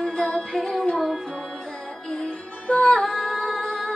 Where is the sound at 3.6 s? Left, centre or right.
Centre.